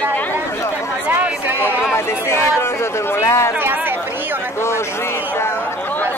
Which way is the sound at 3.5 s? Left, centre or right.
Right.